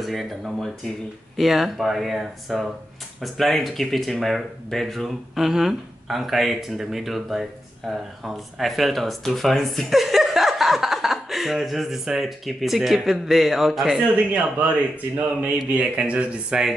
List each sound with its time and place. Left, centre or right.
0.0 s speech: centre
14.1 s a man's voice: right